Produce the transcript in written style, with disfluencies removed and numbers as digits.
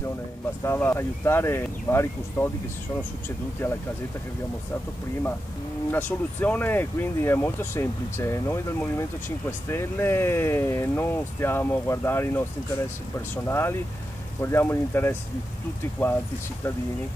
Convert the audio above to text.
Bastava aiutare i vari custodi che si sono succeduti alla casetta che vi ho mostrato prima. La soluzione quindi è molto semplice. Noi del Movimento 5 Stelle non stiamo a guardare i nostri interessi personali, guardiamo gli interessi di tutti quanti i cittadini.